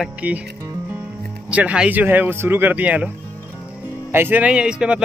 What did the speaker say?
की चढ़ाई जो है वो शुरू कर दिए हैं लोग। ऐसे नहीं है इस पे।